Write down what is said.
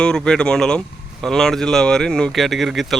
చిలకలూరుపేట మండలం, పల్నాడు జిల్లా వారి న్యూ కేటగిరీ గిత్తలు.